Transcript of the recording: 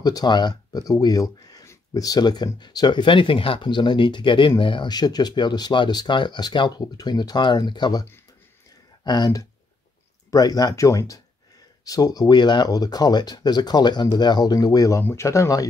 The tyre, but the wheel with silicone. So if anything happens and I need to get in there, I should just be able to slide a scalpel between the tyre and the cover and break that joint, sort the wheel out, or the collet. There's a collet under there holding the wheel on, which I don't like.